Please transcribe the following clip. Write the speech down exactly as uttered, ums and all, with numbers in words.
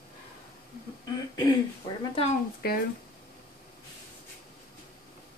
Where'd my tongs go?